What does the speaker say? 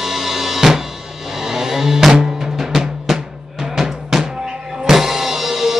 (no speech)